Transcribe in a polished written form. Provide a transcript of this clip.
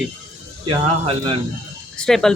की हा हलणार नाही. स्टेपल.